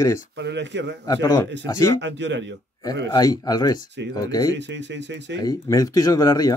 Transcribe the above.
Para la izquierda. Ah, perdón. ¿Así? Antihorario. Al revés. Ahí, al revés. Sí, dale, ok. 6, 6, 6, 6, 6. Ahí. Me estoy yendo para arriba.